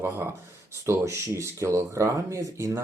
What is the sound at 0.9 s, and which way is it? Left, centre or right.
Speech, right.